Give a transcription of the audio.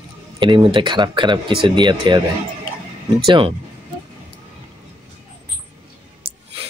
এর মধ্যে খারাপ খারাপ কিছু দিয়া থিয়া দেয়, বুঝছো?